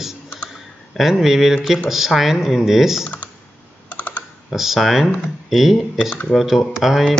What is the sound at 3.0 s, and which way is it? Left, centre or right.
Computer keyboard, left.